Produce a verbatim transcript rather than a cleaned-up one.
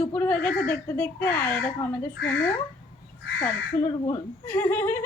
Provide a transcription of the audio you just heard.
দুপুর হয়ে গেছে দেখতে দেখতে। আর এরকম আমাদের সোনু, সরি সোনুর বোন।